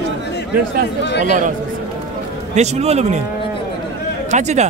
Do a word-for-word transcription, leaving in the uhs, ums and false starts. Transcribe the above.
Beshtasi. Alloh rozi bo'lsin. Necha pul bo'ldi buning? Qanchadan?